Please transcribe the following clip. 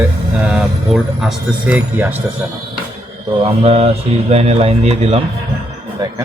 Volt আসতেছে কি আসতেছে না। তো আমরা সিরিজ লাইনে লাইন দিয়ে দিলাম, দেখেন।